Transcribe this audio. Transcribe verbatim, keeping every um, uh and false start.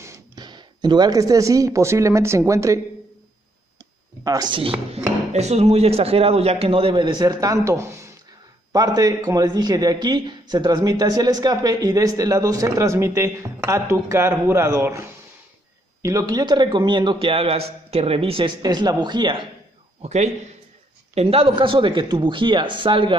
En lugar que esté así, posiblemente se encuentre así. Eso es muy exagerado, ya que no debe de ser tanto. Parte, como les dije, de aquí se transmite hacia el escape y de este lado se transmite a tu carburador. Y lo que yo te recomiendo que hagas, que revises, es la bujía, ¿ok? En dado caso de que tu bujía salga